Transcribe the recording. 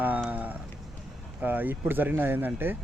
ఇప్పుడు జరిగిన ఏంటంటే.